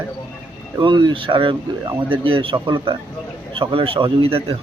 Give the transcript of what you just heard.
এবং আমাদের যে সফলতা সকলের সহযোগিতাতে।